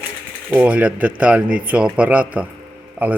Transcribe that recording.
Огляд детальний цього апарата, але